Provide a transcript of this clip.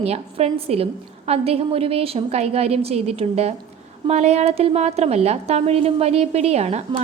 ഫ്രണ്ട്സിലും അദ്ദേഹം ഒരു വേഷം കൈകാര്യം ചെയ്തിട്ടുണ്ട്. മലയാളത്തിൽ മാത്രമല്ല തമിഴിലും വലിയ പിടിയാണ്.